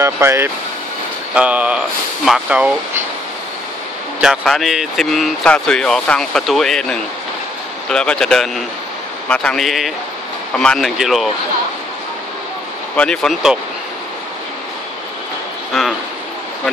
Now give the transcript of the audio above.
ไป มาเก๊า จากสถานีซิมซาสุยออกทางประตู A1 แล้วก็จะเดิน มาทางนี้ ประมาณ1 กิโล วันนี้ฝนตก